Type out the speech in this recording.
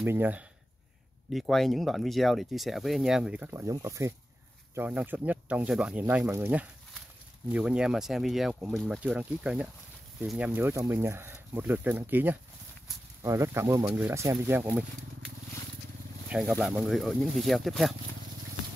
Mình đi quay những đoạn video để chia sẻ với anh em về các loại giống cà phê cho năng suất nhất trong giai đoạn hiện nay mọi người nhé. Nhiều anh em mà xem video của mình mà chưa đăng ký kênh nhé, thì anh em nhớ cho mình một lượt kênh đăng ký nhé. Và rất cảm ơn mọi người đã xem video của mình. Hẹn gặp lại mọi người ở những video tiếp theo.